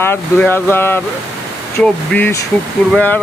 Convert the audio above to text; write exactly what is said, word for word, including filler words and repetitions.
দুই হাজার চব্বিশ শুক্রবার।